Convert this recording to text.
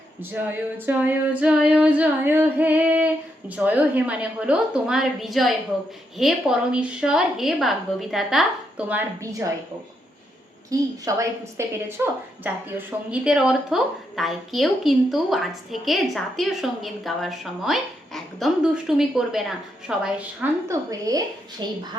জয় জয় জয় জয় হে। জয় হে মানে হলো তোমার বিজয় হোক, হে পরমেশ্বর, হে ভাগ্যবিধাতা, তোমার বিজয় হোক। কি সবাই বুঝতে পেরেছো জাতীয় সঙ্গীতের অর্থ? তাই কেউ কিন্তু আজ থেকে জাতীয় সঙ্গীত গাওয়ার সময় একদম দুষ্টুমি করবে না, সবাই শান্ত হয়ে সেই।